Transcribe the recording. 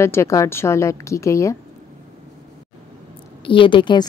Jacquard shawl add की गई है। ये देखें, इस।